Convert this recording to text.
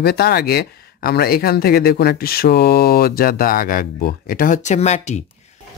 তার আগে আমরা এখান থেকে দেখুন একটি সোজা দাগ আঁকবো, এটা হচ্ছে মাটি।